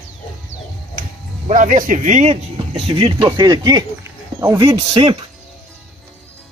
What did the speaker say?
Gravei esse vídeo pra vocês aqui. É um vídeo simples.